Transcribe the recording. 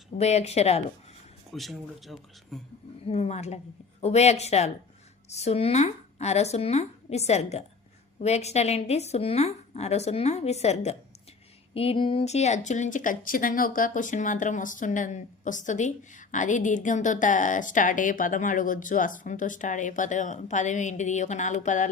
ఉభయాక్షరాలు. Question కూడా వచ్చే అవకాశం. నువ్వు మాట్లాడేది. ఉభయాక్షరాలు సున్నా, అరసున్నా, విసర్గ. ఉభయాక్షరాలు ఏంటి? సున్నా, అరసున్నా, విసర్గ. ఈ నుంచి అచ్చుల నుంచి ఖచ్చితంగా ఒక క్వశ్చన్ మాత్రం వస్తుంది. అది దీర్ఘంతో స్టార్ట్ అయ్యే పదం అడగొచ్చు, అస్వంతో స్టార్ట్ అయ్యే పదం ఏంటిది, ఒక 4 పదాలు.